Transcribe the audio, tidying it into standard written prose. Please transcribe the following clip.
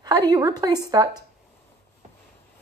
How do you replace that?